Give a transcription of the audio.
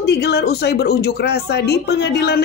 Digelar usai berunjuk rasa di Pengadilan.